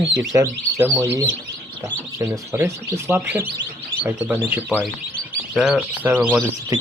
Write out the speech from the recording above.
Це мої. Так, це не сварися, ти слабше, хай тебе не чіпають. Це все виводиться.